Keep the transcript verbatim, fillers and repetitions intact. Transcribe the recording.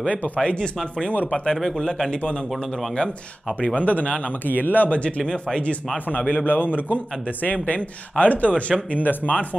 இப்போ five G smart ஃபோனையும் ஒரு பத்தாயிரம் ரூபாய்க்குள்ள கண்டிப்பாக வந்து அவங்க கொண்டு வந்துருவாங்க. அப்படி வந்ததுன்னா நமக்கு எல்லா பட்ஜெட்லையுமே five G smart phone அவைலபிளாகவும் இருக்கும். At the same time அடுத்த வருஷம் இந்த ஸ்மார்ட் ஃபோன்.